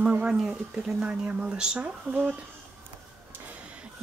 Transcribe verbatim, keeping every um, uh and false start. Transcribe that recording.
Умывание и пеленание малыша. Вот.